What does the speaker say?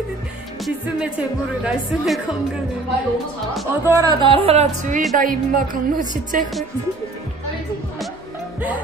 뒷숨의 재물을 날숨의 건강을 말 너무 잘한다. 얻어라 날아라 주의다 임마 강노시 최고.